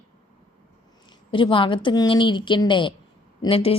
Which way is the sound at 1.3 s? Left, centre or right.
Left.